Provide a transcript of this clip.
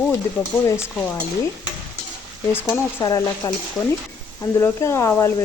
ఉద్దిపప్పు వేసుకోవాలి. వేసుకొని ఒకసారి అలా కలుపుకొని అందులోకి ఆవాలు.